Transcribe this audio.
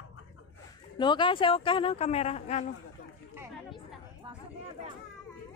Lho kae sik akeh nang kamera nganu.